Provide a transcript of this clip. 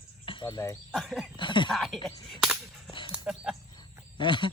ตอนใด ตาย